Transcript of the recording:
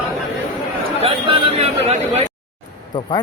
તો.